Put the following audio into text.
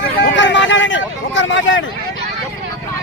ఒక్కరు మాట్లాడండి, ఒక్కరు మాట్లాడండి.